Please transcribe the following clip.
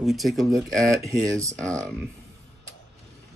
We take a look at his